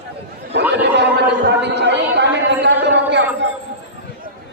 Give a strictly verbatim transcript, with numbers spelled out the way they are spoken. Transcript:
మొదటి బహుమతి సాధించాయి. కానీ రికార్డు ముఖ్యం.